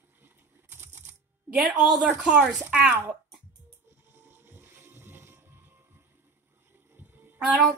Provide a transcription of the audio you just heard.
Get all their cars out. I don't